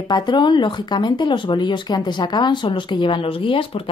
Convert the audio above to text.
Patrón, lógicamente los bolillos que antes sacaban son los que llevan los guías, porque